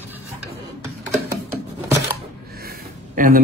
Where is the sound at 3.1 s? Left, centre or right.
Right.